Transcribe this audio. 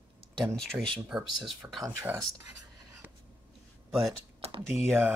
demonstration purposes for contrast. But the